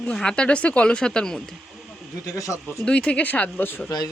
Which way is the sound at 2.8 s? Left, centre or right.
Left.